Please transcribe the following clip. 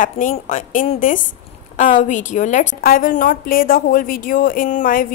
Happening in this video. I will not play the whole video in my